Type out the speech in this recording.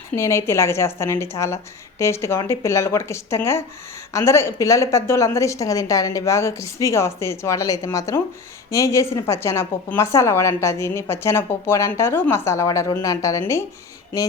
నేనైతే ఇలాగ చేస్తానండి. చాలా టేస్ట్గా ఉంటాయి. పిల్లలు కూడా ఇష్టంగా, అందరూ పిల్లలు పెద్దోళ్ళు అందరూ ఇష్టంగా తింటారండి. బాగా క్రిస్పీగా వస్తాయి వడలు అయితే మాత్రం. నేను చేసిన పచ్చెనపప్పు మసాలా వడ అంటారు దీన్ని, పచ్చెనపప్పు వడ అంటారు, మసాలా వడ రెండు అంటారండి. నేను.